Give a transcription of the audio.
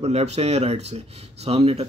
Left से या right से सामने।